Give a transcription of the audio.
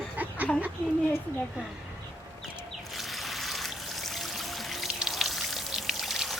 আমি কি নিয়ে এসেছি দেখো।